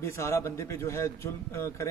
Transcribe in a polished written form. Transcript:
बेसहारा बंदे पे जो है जुल्म करें।